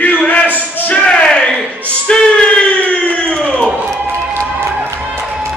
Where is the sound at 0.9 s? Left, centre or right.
Left.